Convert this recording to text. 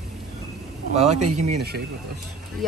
But I like that he can be in the shade with us.